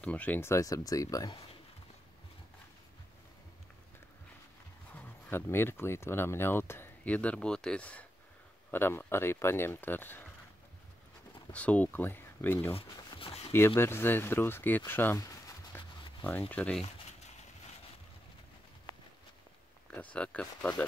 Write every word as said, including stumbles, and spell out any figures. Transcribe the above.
Automašīnas aizsardzībai. Kādu mirklīt varam ļaut iedarboties, varam arī paņemt ar sūkli viņu ieberzēt drusku iekšā, lai viņš arī, kā saka, padara.